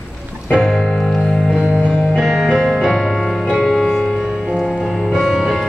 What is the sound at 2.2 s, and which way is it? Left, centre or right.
Music, centre.